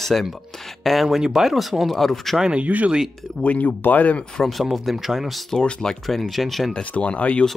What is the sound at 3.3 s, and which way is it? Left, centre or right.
Speech, left.